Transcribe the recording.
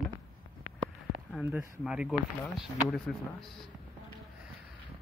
And this marigold flowers, beautiful flowers.